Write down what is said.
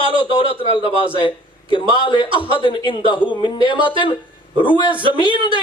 مال و دولت نال نوازا ہے کہ ما لأحد عندہ من نعمۃ، روئے زمین دے